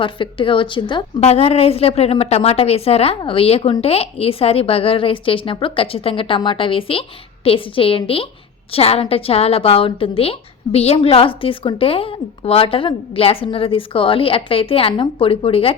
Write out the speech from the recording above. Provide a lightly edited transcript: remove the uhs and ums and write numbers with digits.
పర్ఫెక్ట్గా వచ్చిందో. బగారా రైస్లో ఎప్పుడైనా టమాటా వేసారా? వేయకుంటే ఈసారి బగారా రైస్ చేసినప్పుడు ఖచ్చితంగా టమాటా వేసి టేస్ట్ చేయండి. చాలా అంటే చాలా బాగుంటుంది. బియ్యం గ్లాస్ తీసుకుంటే వాటర్ గ్లాసున్నర తీసుకోవాలి. అట్లయితే అన్నం పొడి పొడిగా.